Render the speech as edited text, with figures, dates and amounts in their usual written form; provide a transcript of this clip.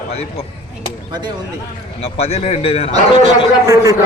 పది పో. పదే ఉంది. ఇంకా పదే లేండి. పదో జతగా పోటీకి.